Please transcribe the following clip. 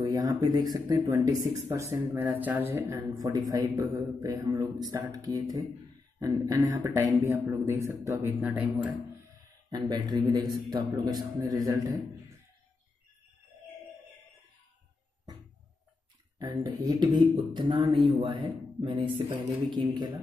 तो यहाँ पे देख सकते हैं 26% मेरा चार्ज है एंड 45 पे हम लोग स्टार्ट किए थे। एंड यहाँ पे टाइम भी आप लोग देख सकते हो, अभी इतना टाइम हो रहा है। एंड बैटरी भी देख सकते हो आप लोगों के सामने रिजल्ट है। एंड हीट भी उतना नहीं हुआ है, मैंने इससे पहले भी गेम खेला।